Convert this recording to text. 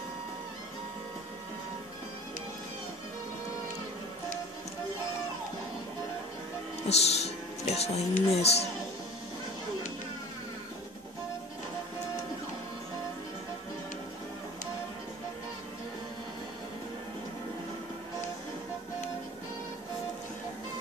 That's why he missed.